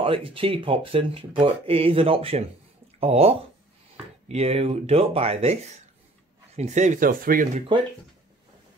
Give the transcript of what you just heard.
A cheap option, but it is an option. Or you don't buy this, you can save yourself 300 quid.